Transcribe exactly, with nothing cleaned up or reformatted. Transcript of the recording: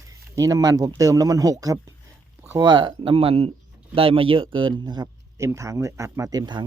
นี่น้ำมันผมเติมแล้วมันหกครับ เพราะว่าน้ำมันได้มาเยอะเกินนะครับ เต็มถังเลยอัดมาเต็มถัง